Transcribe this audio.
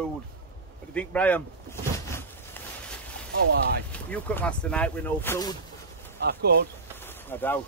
What do you think, Brian? Oh, aye. You could last the night with no food. I could. I doubt.